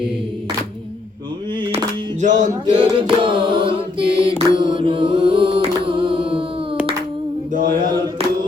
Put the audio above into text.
তুমি যন্ত্রের যন্ত্রী গুরু দয়াল।